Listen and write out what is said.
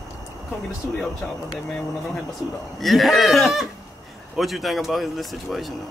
Come get in the studio with y'all one day, man, when I don't have my suit on. Yeah. What you think about his little situation, though?